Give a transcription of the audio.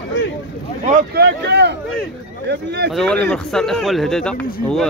هذا هو اللي مرخص الاخوة الهداده هو.